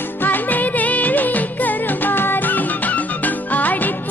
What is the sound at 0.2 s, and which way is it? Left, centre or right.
Music of bollywood, left.